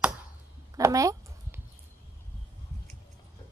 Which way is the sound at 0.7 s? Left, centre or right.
Centre.